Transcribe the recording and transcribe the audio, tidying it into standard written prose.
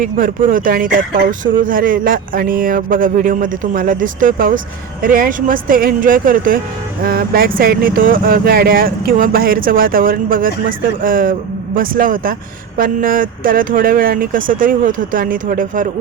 भरपूर होतं आणि त्यात पाऊस सुरू झालेला आणि बघा, व्हिडिओमध्ये तुम्हाला दिसतोय पाऊस. रेयांश मस्त एन्जॉय करतोय. बॅक साईडने तो गाड्या किंवा बाहेरचं वातावरण बघत मस्त बसला होता, पण त्याला थोड्या वेळाने कसं तरी होत होतं आणि थोडेफार.